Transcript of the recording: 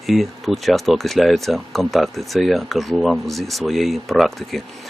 І тут часто окисляються контакти. Це я кажу вам зі своєї практики.